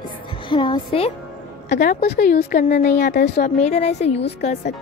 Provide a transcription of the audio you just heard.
इस तरह से। अगर आपको इसको यूज़ करना नहीं आता है तो आप मेरी तरह इसे यूज़ कर सकते।